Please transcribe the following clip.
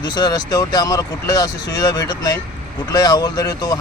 दुसऱ्या रस्त्यावरती आम्हाला कुठल्याही अशी सुविधा भेटत नाही. कुठलाही हवालदार येतो.